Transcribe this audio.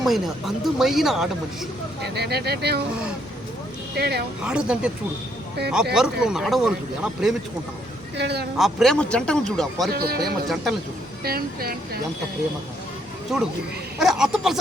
అందమైన ఆడ మనిషి. ఆడదంటే చూడు, ఆ పరుకులో ఉన్న ఆడవాళ్ళు చూడు ఎలా ప్రేమించుకుంటున్నారు. ఆ ప్రేమ జంటను చూడు, ఆ పరుకులో ప్రేమ జంటలను చూడు, ఎంత ప్రేమగా చూడు. అరే అత్త.